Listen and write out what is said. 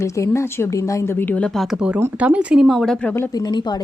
உங்களுக்கு என்னாச்சு அப்படின்னு தான் இந்த வீடியோவில் பார்க்க போகிறோம். தமிழ் சினிமாவோட பிரபல பின்னணி பாடகி.